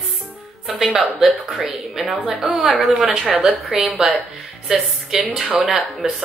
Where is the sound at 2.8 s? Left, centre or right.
Right.